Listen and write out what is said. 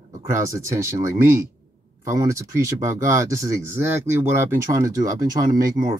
a crowd's attention like me. If I wanted to preach about God, this is exactly what I've been trying to do. I've been trying to make more